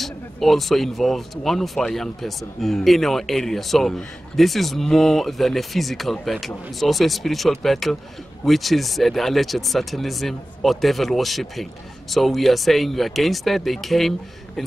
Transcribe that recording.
Also involved one of our young person in our area. So this is more than a physical battle. It's also a spiritual battle, which is the alleged Satanism or devil worshipping. So we are saying we are against that. They came in.